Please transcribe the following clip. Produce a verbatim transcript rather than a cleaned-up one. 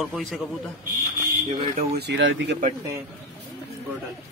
और कोई से कबूतर? ये बैठे हुए शिराजी के पट्टे हैं टोटल।